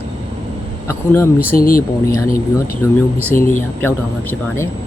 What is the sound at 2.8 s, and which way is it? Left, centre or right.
Speech, centre.